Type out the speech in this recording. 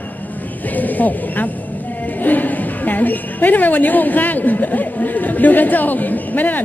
6 up แขนเฮ้ยทำไมวันนี้วงข้าง ดูกระจกไม่ถนัด。